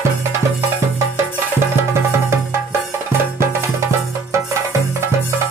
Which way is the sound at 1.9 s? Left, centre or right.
Right.